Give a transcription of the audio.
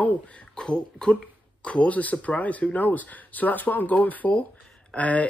Could cause a surprise, who knows? So that's what I'm going for.